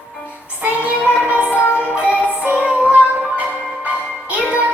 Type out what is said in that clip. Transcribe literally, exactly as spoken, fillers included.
В синє небо сонце сіло, і до.